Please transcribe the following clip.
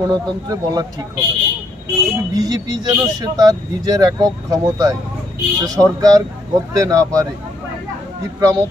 গণতন্ত্রে বলা ঠিক হবে না। তবে বিজেপি যেন সে তার নিজের একক ক্ষমতায় সে সরকার করতে না পারে, তিপ্রা।